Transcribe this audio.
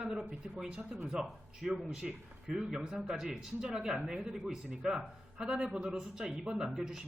비트코인 차트 분석, 주요 공시, 교육 영상까지 친절하게 안내해드리고 있으니까 하단의 번호로 숫자 2번 남겨주시면.